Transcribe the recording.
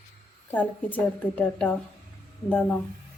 കലക്കി ചേർത്തിട്ടാട്ടോ. എന്താണോ?